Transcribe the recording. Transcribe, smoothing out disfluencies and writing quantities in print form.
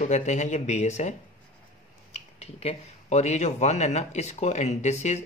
कहते हैं ये बेस है, ठीक है। और ये जो 1 है ना, इसको इंडिसेस।